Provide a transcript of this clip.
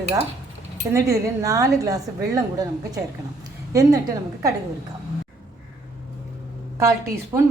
എന്നിട്ട് ഇതിൽ 4 ഗ്ലാസ് വെള്ളം കൂടെ നമുക്ക് ചേർക്കണം. എന്നിട്ട് നമുക്ക് കടുക് വറുക്കാം. 1/4 ടീസ്പൂൺ.